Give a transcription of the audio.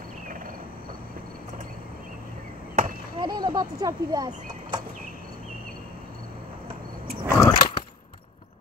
Ready? I'm about to jump you guys.